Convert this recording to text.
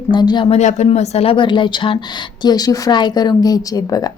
ना, ज्यामध्ये आपण मसाला भरला आहे छान, ती अशी फ्राय करून घ्यायची आहेत बघा.